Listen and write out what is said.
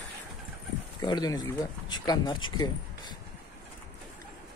Gördüğünüz gibi çıkanlar çıkıyor.